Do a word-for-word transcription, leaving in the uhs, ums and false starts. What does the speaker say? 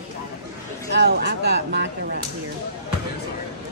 Oh, I've got Micah right here.